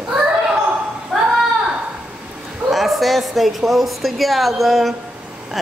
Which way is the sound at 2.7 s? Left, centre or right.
Centre.